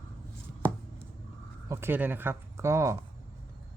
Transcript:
โอเคเลยนะครับ ก็